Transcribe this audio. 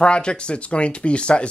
Projects, it's going to be